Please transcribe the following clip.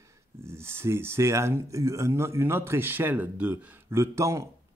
C'est à une autre échelle de le temps.